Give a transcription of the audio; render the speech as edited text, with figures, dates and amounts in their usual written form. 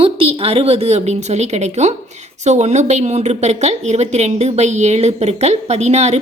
160 அப்படின்னு சொல்லி கிடைக்கும். ஸோ 1/3 பெருக்கல் 22/7 பெருக்கல் 16.